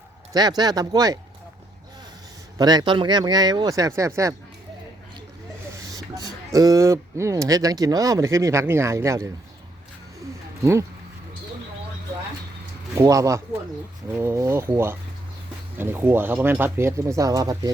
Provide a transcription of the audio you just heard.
แซ่บแซ่บตำกล้วย ปลาแดกต้นมักแง่มักไงโอ้แซ่บแซ่บแซ่บ เออเฮ็ดหยังกินเนาะมันคือมีผักมีหญ้าอีกแล้วเดี๋ยว หืม ครัวป่ะ โอ้ครัว อันนี้ครัวครับบ่แม่นผัดเผ็ดไม่ทราบว่าผัดเผ็ด